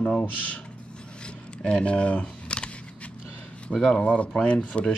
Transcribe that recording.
And we got a lot of planned for this.